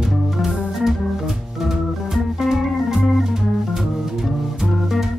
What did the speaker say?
(no speech)